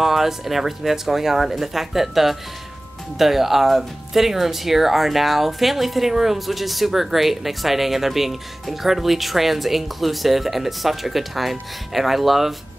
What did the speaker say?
And everything that's going on, and the fact that the fitting rooms here are now family fitting rooms, which is super great and exciting, and they're being incredibly trans inclusive, and it's such a good time, and I love